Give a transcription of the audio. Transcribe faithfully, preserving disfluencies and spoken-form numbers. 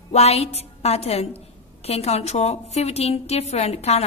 White button can control fifteen different colors.